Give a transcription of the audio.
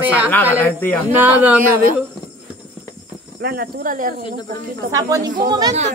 Salada la tía. Nada, me dijo. La natura le arruinó un poquito. O sea, por ningún momento.